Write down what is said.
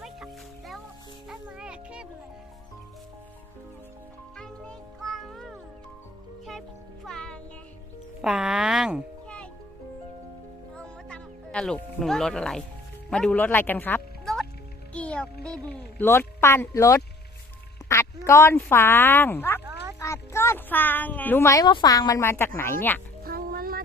ไม่ค่ะแล้วต้นไม้อะขึ้นเลย อันนี้กอง ใช่ฟางไง ฟาง ใช่ ลงมาทำ สรุปหนูรถอะไร มาดูรถอะไรกันครับ รถเกี่ยวดิน รถปั้นรถ อัดก้อนฟาง รถอัดก้อนฟางไง รู้ไหมว่าฟางมันมาจากไหนเนี่ย ฟางมันมา